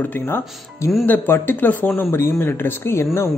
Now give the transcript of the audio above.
கொடுத்தீங்கன்னா இந்த particular phone number email அட்ரஸ்க்கு என்ன.